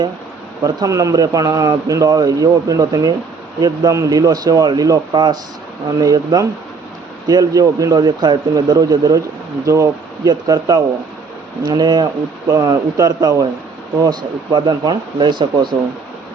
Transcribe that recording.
પ્રથમ નંબરે પણ પીંડો આવે એવો પીંડો તમે એકદમ લીલો શેવાળ, લીલો કાસ અને એકદમ તેલ જેવો પીંડો દેખાય. તમે દરરોજે દરરોજ જો પિયત કરતા હો અને ઉતારતા હોય તો ઉત્પાદન પણ લઈ શકો છો.